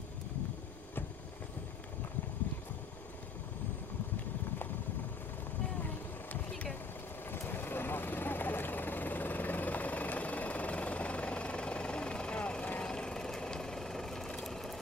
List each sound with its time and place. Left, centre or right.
7.2 s vehicle: left; by 14.8 s centre